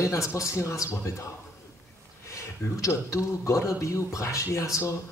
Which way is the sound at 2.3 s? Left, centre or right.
Left.